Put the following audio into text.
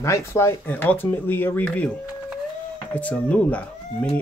Night flight and ultimately a review. It's a Loula Mini